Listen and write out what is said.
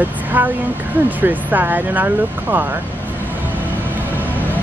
Italian countryside in our little car.